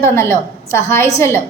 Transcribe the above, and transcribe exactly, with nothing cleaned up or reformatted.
തന്നല്ലോ, സഹായിച്ചല്ലോ.